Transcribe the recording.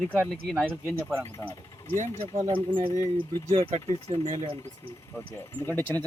అధికారులకి, నాయకులకి ఏం చెప్పాలనుకుంటున్నారు? ఏం చెప్పాలనుకునేది, ఈ బ్రిడ్జ్ కట్టిస్తే మేలే అనిపిస్తుంది. ఓకే, ఎందుకంటే చిన్న.